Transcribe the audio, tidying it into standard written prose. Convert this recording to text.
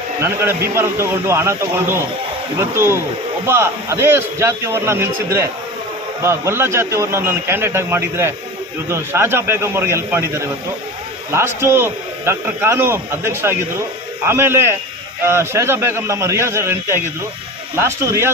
ನನ್ನ ಕಡೆ B form ತಗೊಂಡು, ಹಣ ತಗೊಂಡು ಇವತ್ತು ಒಬ್ಬ ಅದೇ ಜಾತಿಯವ್ರನ್ನ ನಿಲ್ಲಿಸಿದ್ರೆ, ಒಬ್ಬ ಗೊಲ್ಲ ಜಾತಿಯವ್ರನ್ನ ನನ್ನ ಕ್ಯಾಂಡಿಡೇಟ್ ಆಗಿ ಮಾಡಿದರೆ, ಇವತ್ತು ಶಾಜಾ ಬೇಗಮ್ ಅವ್ರಿಗೆ ಹೆಲ್ಪ್ ಮಾಡಿದ್ದಾರೆ. ಇವತ್ತು ಲಾಸ್ಟು ಡಾಕ್ಟರ್ ಖಾನು ಅಧ್ಯಕ್ಷ ಆಗಿದ್ದರು. ಆಮೇಲೆ ಶೇಜಾ ಬೇಗಮ್ ನಮ್ಮ ರಿಯಾಜ್ ಹೆಂಡತಿ ಆಗಿದ್ದರು. ಲಾಸ್ಟು ರಿಯಾಜ್.